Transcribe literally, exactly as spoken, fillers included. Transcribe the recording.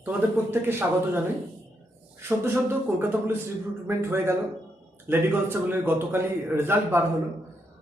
তোমাদের প্রত্যেককে স্বাগত জানাই। সদ্য সদ্য কলকাতা পুলিশ রিক্রুটমেন্ট হয়ে গেল, লেডি কনস্টেবলের গতকালই রেজাল্ট বার হলো।